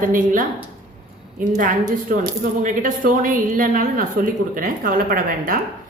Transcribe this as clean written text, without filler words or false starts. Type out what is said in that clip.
இல்லைங்களா? இந்த 5 ஸ்டோன். இப்போ உங்ககிட்ட ஸ்டோனே இல்லைன்னாலும் நான் சொல்லி கொடுக்குறேன், கவலைப்பட வேண்டாம்.